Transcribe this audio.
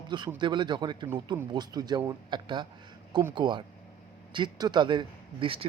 শুনতে পেলে যখন একটি নতুন বস্তু, যেমন একটা কুমকোয়াট চিত্র তাদের দৃষ্টি।